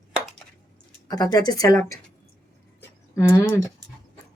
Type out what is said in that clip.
আর তাতে আছে স্যালাড।